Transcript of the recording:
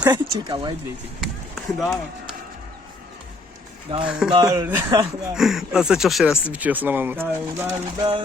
Çek havayı direkt. Dağ. Dağlar, dağlar. Lan sen çok şerefsiz bir çocuksun ama Mahmut. Dağlar.